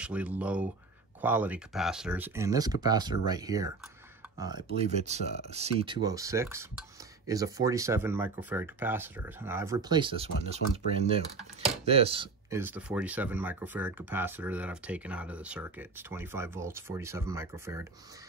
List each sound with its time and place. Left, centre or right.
0.0 s speech: centre